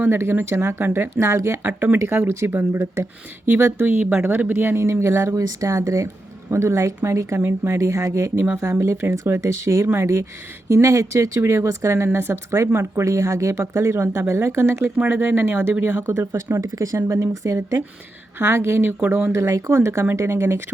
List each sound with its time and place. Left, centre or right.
0.0 s speech: right
1.6 s speech: right
14.9 s speech: right
16.5 s speech: right
18.3 s speech: right
19.4 s speech: right
19.7 s speech: right